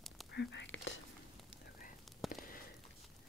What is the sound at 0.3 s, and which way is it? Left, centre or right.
Whispering, left.